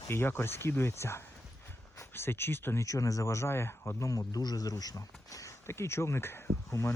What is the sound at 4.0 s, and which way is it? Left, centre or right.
Speech, left.